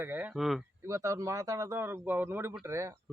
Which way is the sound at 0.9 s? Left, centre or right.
Right.